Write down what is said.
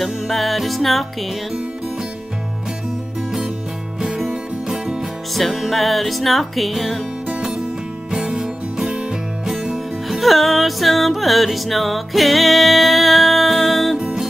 Somebody's knocking. Somebody's knocking. Oh, somebody's knocking.